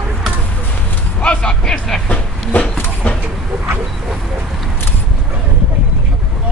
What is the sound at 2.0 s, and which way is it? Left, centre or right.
Speech, left.